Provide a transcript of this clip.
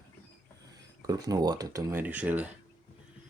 Крупнувато, то ми вирішили.